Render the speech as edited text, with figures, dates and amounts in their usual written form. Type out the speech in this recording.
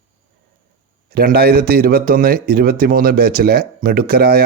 2021-23 ബാച്ചിലെ മിടുക്കരായ.